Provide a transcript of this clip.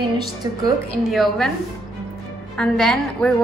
Finished to cook in the oven, and then we